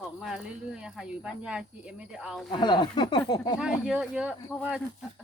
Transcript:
ของมาเรื่อยๆอะค่ะ อยู่บ้านย่าที่เอ็มไม่ได้เอามา ใช่เยอะเยอะเพราะว่า